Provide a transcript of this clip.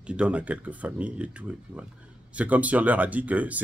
Qui donnent à quelques familles et tout. Et puis voilà. C'est comme si on leur a dit que